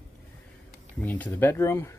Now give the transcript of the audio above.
Coming into the bedroom,